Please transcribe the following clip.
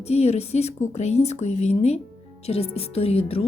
Події російсько-української війни через історію дружби.